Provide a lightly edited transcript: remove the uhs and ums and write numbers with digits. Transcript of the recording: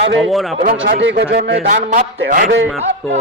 খবর এবং সঠিক ওজনে ধান মাপতে হবে। একমাত্র।